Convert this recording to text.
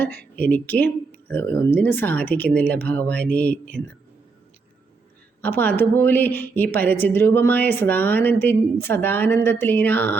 എനിക്ക് ഒന്നിനും സാധിക്കുന്നില്ല ഭഗവാനെ എന്ന്. അപ്പോൾ അതുപോലെ ഈ പരചിദ്രൂപമായ സദാനന്ദത്തിൽ ഇങ്ങനെ.